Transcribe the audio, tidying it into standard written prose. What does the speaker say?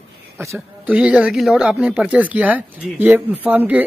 अच्छा, तो ये जैसे कि लॉट आपने परचेज किया है, ये फार्म के।